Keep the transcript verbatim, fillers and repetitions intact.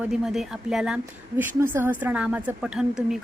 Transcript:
अवधीमध्ये आपल्याला विष्णू सहस्त्रनामाचं पठण तुम्ही.